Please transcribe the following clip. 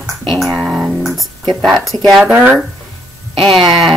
And get that together. And